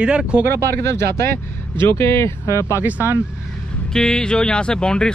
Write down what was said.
इधर खोखरापार की तरफ जाता है, जो कि पाकिस्तान की जो यहाँ से बाउंड्री।